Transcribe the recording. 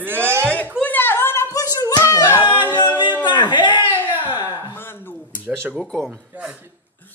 Ei, colherona pro João! Olha o Vitarreia! Mano. E já chegou como? Cara, que...